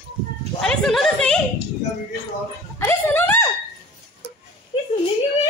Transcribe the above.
अरे सुनो तो सही, अरे सुनो ना, ये सुनने नहीं।